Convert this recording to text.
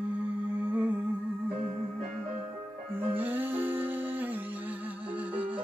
Yeah.